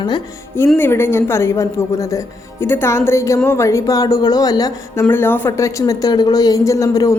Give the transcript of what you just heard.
ഇന്നിവിടെ ഞാൻ പറയുവാൻ പോകുന്നത്. ഇത് താന്ത്രികമോ വഴിപാടുകളോ അല്ല, നമ്മൾ law of attraction മെത്തേഡുകളോ Angel നമ്പറോ.